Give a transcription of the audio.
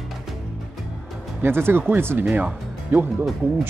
你看，在这个柜子里面啊，有很多的工。